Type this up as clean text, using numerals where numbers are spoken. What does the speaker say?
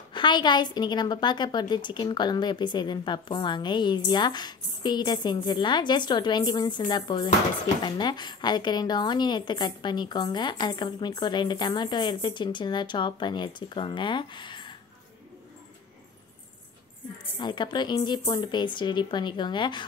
Hi guys, இன்றைக்கி நம்ம பார்க்க போகிறது சிக்கன் குழம்பு எப்படி செய்யுதுன்னு பார்ப்போம் வாங்க. ஈஸியாக ஸ்பீடாக செஞ்சிடலாம். ஜஸ்ட் ஒரு 20 மினிட்ஸ் இருந்தால் போதும் இந்த ரெசிபி பண்ண. அதுக்கு 2 ஆனியன் எடுத்து கட் பண்ணிக்கோங்க. அதுக்கப்புறமேட்டுக்கு ஒரு 2 டொமேட்டோ எடுத்து சின்ன சின்னதாக சாப் பண்ணி வச்சுக்கோங்க. அதுக்கப்புறம் இஞ்சி பூண்டு பேஸ்ட் ரெடி பண்ணிக்கோங்க.